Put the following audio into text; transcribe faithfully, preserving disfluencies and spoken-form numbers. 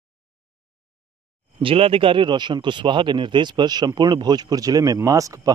जिलाधिकारी रोशन कुशवाहा के निर्देश पर संपूर्ण भोजपुर जिले में मास्क।